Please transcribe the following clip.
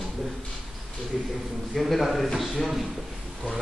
Compleja. Es decir, en función de la precisión con